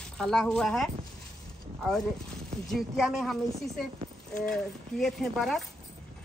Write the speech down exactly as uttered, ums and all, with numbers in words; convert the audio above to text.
फला हुआ है। और जितिया में हम इसी से किए थे व्रत।